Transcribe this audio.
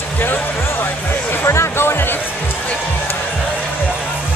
If we're not going any.